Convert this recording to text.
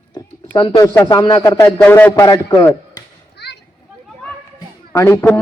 संतोषचा सामना करतायत गौरव पराटकर आणि पुन्हा.